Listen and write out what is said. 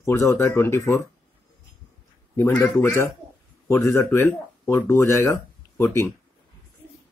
4 ज़ा होता है 24, रिमाइंडर 2 बचा, 4 3 ज़ा 12 और 2 हो जाएगा 14।